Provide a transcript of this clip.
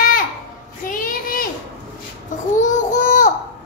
غيغي غوغو.